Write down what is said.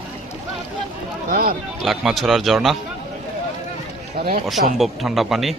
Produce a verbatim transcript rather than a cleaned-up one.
লাকমাছড়ার ঝর্ণা, অসম্ভব ঠান্ডা পানি।